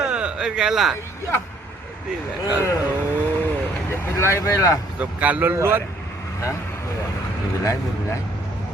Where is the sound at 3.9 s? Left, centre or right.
Left.